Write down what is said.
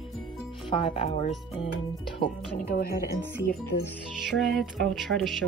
5 hours in total. I'm gonna go ahead and see if this shreds. I'll try to show